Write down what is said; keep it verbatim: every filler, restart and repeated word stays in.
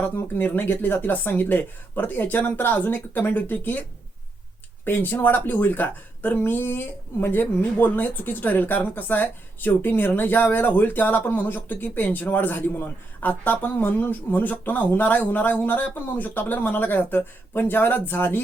सकारात्मक निर्णय घेतले जातील असं सांगितले. परत याच्यानंतर अजून एक कमेंट होती की पेन्शन वाढ आपली होईल का? तर मी म्हणजे मी बोलणं हे चुकीचं ठरेल, कारण कसं आहे, शेवटी निर्णय ज्या वेळेला होईल त्यावेळेला आपण म्हणू शकतो की पेन्शन वाढ झाली म्हणून. आत्ता आपण म्हणून म्हणू शकतो ना, होणार आहे, होणार आहे, होणार आहे, आपण म्हणू शकतो, आपल्याला मनाला काय जातं. पण ज्या वेळेला झाली.